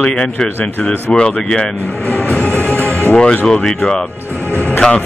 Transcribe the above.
Enters into this world again, wars will be dropped.